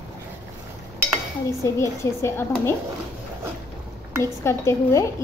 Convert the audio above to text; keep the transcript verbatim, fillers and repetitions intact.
और इसे भी अच्छे से अब हमें मिक्स करते हुए।